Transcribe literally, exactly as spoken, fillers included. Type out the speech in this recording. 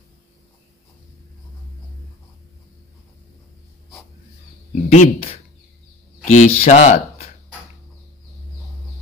With के साथ।